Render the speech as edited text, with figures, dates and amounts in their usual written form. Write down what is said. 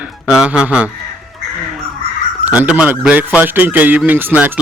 ఆహాహా. అంటే మనకు బ్రేక్ఫాస్ట్ ఇంకా ఈవినింగ్ స్నాక్స్.